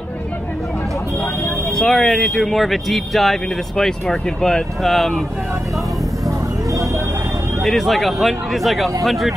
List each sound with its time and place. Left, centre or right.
1.8 s speech: centre
6.2 s vehicle: right
7.6 s speech: centre